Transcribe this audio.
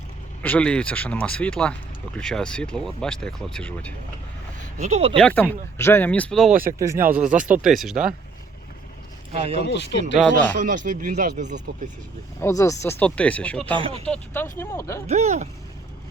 Жаліються, що нема світла, виключають світло. От бачите, як хлопці живуть. Зато вода Як там, постійно. Женя, мені сподобалось, як ти зняв за 100 тисяч, да? Кому А, я вам тут 100 скину. Да. Там наш той бліндаж десь за 100 тисяч, блін. От за 100 тисяч. От там. Ото там знімав, да? Да.